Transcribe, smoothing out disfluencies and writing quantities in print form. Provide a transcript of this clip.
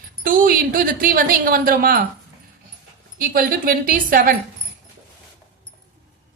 2 into இந்த 3 வந்து இங்கே வந்துருமா? Equal to 27.